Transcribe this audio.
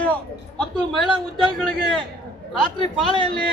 ಮತ್ತು ಮಹಿಳಾ ಉದ್ಯೋಗಿಗಳಿಗೆ ರಾತ್ರಿ ಪಾಳೆಯಲ್ಲಿ.